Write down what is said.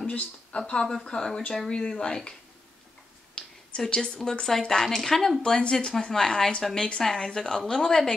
Just a pop of color, which I really like. So it just looks like that, and it kind of blends it with my eyes, but makes my eyes look a little bit bigger.